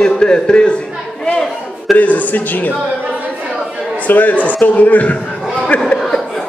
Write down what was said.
É 13. 13, Cidinha. Seu Edson, seu número.